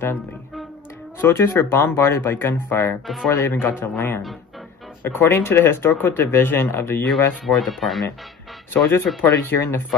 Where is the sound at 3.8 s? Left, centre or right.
Left.